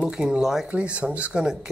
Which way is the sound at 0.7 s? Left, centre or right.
Right.